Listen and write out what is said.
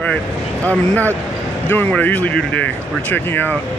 All right, I'm not doing what I usually do today. We're checking out